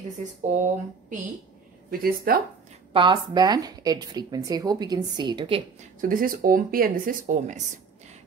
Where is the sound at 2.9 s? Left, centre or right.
Centre.